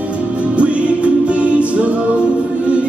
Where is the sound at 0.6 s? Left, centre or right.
Right.